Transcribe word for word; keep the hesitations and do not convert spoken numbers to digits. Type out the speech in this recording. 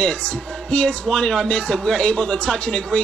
Midst. He is one in our midst, and we are able to touch and agree.